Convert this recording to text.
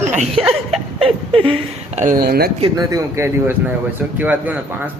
નક્કી જ નથી હું કે દિવસ ના આવ્યો. ચોખ્ખી વાત કરું ને, 5.